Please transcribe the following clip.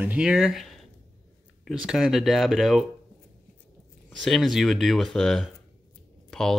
In here, just kind of dab it out. Same as you would do with a